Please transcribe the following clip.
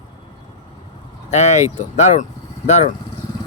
এই তো, দারুণ দারুণ।